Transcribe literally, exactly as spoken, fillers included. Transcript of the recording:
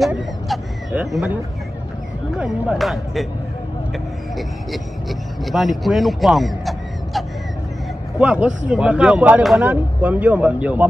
Eh? Nyumbani? Nyumbani, nyumbani. Nyumbani kwenu kwangu. Kwako sisi tunakaa Kwa mjomba. Pale kwa nani? Kwa mjomba. Kwa mjomba.